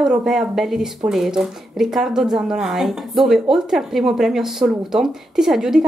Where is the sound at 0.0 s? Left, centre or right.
Centre.